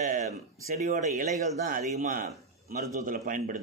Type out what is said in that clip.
செடியோட இலைகள் தான் அதிகமாக மருத்துவத்தில் பயன்படுது.